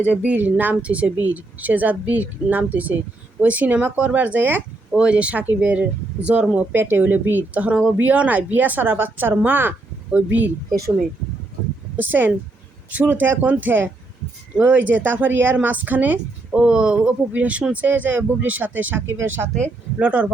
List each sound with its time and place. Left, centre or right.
0.2 s a woman's voice: right
4.9 s a woman's voice: centre
11.9 s a woman's voice: right
16.6 s a woman's voice: centre
19.0 s speech: right
20.0 s a woman's voice: right